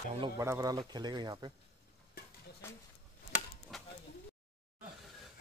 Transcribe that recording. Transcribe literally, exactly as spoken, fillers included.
हम लोग बड़ा बड़ा लोग खेलेगा यहाँ पे।